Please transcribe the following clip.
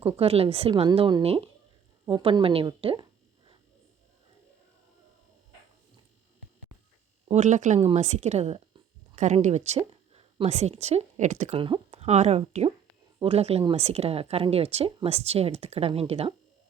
குக்கரில் விசில் வந்தோடனே ஓப்பன் பண்ணி விட்டு உருளைக்கிழங்கு மசிக்கிறத கரண்டி வச்சு மசிச்சு எடுத்துக்கணும். ஆற விட்டியும் உருளைக்கிழங்கு மசிக்கிற கரண்டி வச்சு மசித்து எடுத்துக்கிட வேண்டிதான்.